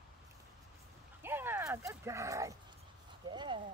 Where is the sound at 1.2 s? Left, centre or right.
Centre.